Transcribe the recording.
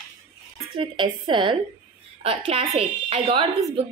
Sanskrit SL, class 8. I got this book.